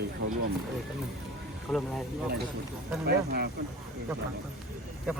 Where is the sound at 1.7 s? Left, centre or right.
Centre.